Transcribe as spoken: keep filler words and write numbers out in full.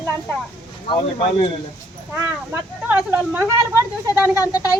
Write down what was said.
అంట. ఆ, మొత్తం అసలు వాళ్ళ మొహాలు కూడా చూసేదానికి అంత టైం.